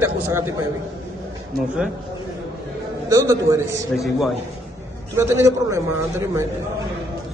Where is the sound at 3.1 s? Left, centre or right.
Centre.